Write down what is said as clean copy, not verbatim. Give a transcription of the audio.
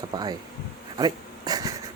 Sa paa eh. Aray!